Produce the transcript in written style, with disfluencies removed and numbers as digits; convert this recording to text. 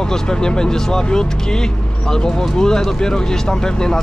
Kokos pewnie będzie słabiutki, albo w ogóle dopiero gdzieś tam pewnie na